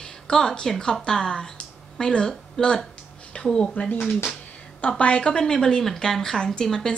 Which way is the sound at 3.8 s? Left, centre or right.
Left.